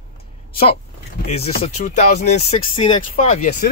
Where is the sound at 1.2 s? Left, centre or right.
Centre.